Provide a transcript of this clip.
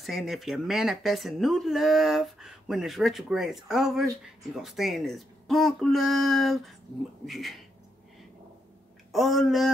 Saying if you're manifesting new love, when this retrograde is over, you're going to stay in this punk love, old love.